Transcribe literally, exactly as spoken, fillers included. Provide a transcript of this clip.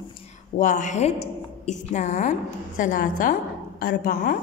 واحد، اثنان، ثلاثة، أربعة.